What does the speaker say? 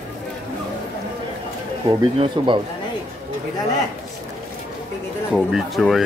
કોબીજનો શું ભાવ? કોબીજ.